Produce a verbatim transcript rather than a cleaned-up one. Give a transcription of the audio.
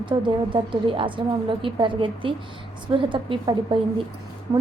దేవదత్తుడి ఆశ్రమంలోకి పరుగెత్తి స్పృహతప్పి పడిపోయింది.